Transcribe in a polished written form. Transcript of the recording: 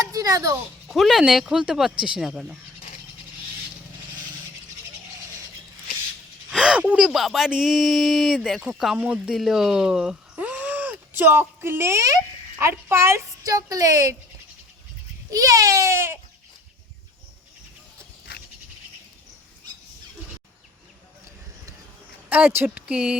পারছি না তো। খুলে নে, খুলতে পারছিস না কেন? উরে বাবা রে, দেখো কামড় দিল। চকলেট আর পালস চকলেট। ইয়ে। এই ছুটকি।